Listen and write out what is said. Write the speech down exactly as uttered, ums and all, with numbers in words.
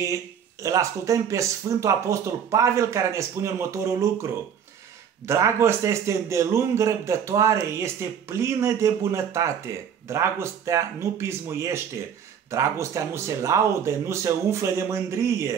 Îl ascultăm pe Sfântul Apostol Pavel, care ne spune următorul lucru. Dragostea este îndelung răbdătoare, este plină de bunătate. Dragostea nu pismuiește, dragostea nu se laudă, nu se umflă de mândrie.